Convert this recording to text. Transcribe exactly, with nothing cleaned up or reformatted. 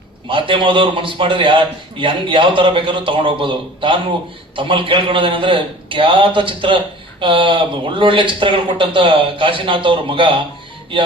ಮಾಧ್ಯಮದವ್ರು ಮನಸ್ಸು ಮಾಡಿದ್ರೆ ಯಾ ಹೆಂಗ್ ಯಾವ ತರ ಬೇಕಾದ್ರೂ ತಗೊಂಡು ಹೋಗ್ಬೋದು. ನಾನು ತಮ್ಮಲ್ಲಿ ಕೇಳ್ಕೊಳೋದೇನಂದ್ರೆ, ಖ್ಯಾತ ಚಿತ್ರ, ಆ, ಒಳ್ಳೊಳ್ಳೆ ಚಿತ್ರಗಳು ಕೊಟ್ಟಂತ ಕಾಶಿನಾಥ್ ಅವ್ರ ಮಗ.